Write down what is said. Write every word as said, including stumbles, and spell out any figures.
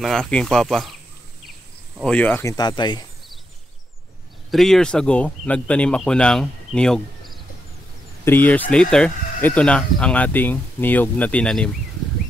Ng aking papa o yung aking tatay. Three years ago, nagtanim ako ng niyog. Three years later, ito na ang ating niyog na tinanim.